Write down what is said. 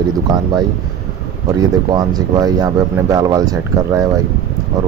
दुकान भाई। और ये देखो आंशिक भाई यहाँ पे अपने बाल वाल सेट कर रहा है भाई। और।